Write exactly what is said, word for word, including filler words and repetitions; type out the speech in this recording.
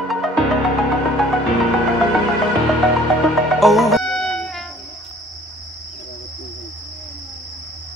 Oh.